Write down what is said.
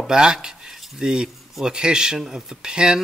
Back, the location of the pin.